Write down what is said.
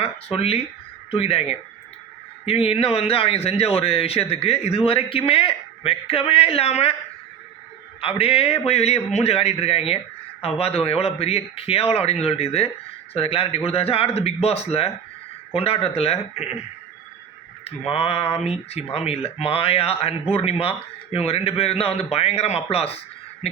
சொல்லி தூக்கிட்டாங்க. இவங்க இன்னும் வந்து அவங்க செஞ்ச ஒரு விஷயத்துக்கு இது வரைக்குமே வெக்கமே இல்லாமல் அப்படியே போய் வெளியே மூஞ்ச காட்டிகிட்டு இருக்காங்க. அப்போ பார்த்துக்கோங்க எவ்வளோ பெரிய கேவலம் அப்படின்னு சொல்லிட்டு இது. ஸோ அதை கிளாரிட்டி கொடுத்தாச்சு. அடுத்து பிக் பாஸில் கொண்டாட்டத்தில் மாமி, சி மாமி இல்லை, மாயா அண்ட் பூர்ணிமா இவங்க ரெண்டு பேரும் தான் வந்து பயங்கரம் அப்ளாஸ்.